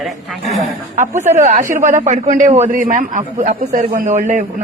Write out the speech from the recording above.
Thank you. Appu sir ಆಶೀರ್ವಾದ ಪಡ್ಕೊಂಡೇ ಹೋದ್ರಿ ma'am. Appu ಸರ್ಗೆ ಒಂದು ಒಳ್ಳೆ.